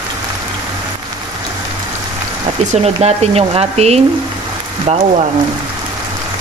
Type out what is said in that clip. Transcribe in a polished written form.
At isunod natin yung ating bawang.